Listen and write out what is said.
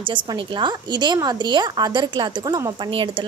Adjust பண்ணிக்கலாம். இதே மாதிரியே அதர் கிளாத்துக்கும் நம்ம பண்ணி எடுத்துடலாம்.